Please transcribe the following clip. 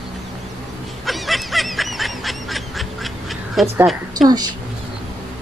What's that? Josh.